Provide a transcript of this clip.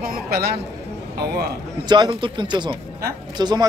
So'mlik baland. Ava. Necha aytilib turibdi, necha so'm? Ha? Necha so'm?